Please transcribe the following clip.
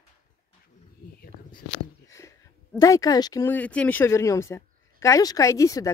Дай Каюшке, мы тем еще вернемся. Каюшка, иди сюда.